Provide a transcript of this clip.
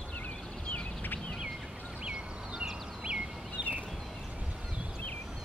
(no speech)